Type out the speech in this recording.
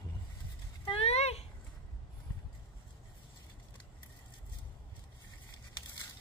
เฮ้ย